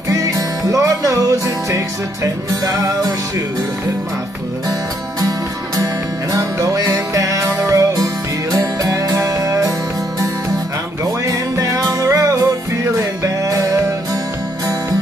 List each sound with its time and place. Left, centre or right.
0.1 s music: right
6.3 s music: right
11.2 s music: right